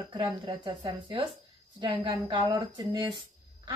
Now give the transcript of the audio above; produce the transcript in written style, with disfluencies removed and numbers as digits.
Gram derajat Celcius, sedangkan kalor jenis